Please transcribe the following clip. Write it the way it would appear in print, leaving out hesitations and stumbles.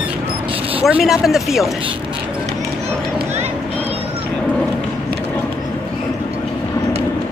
Warming up in the field.